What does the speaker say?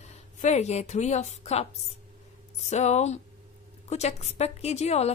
फिर ये 3 of cups. सो कुछ एक्सपेक्ट कीजिए ऑल।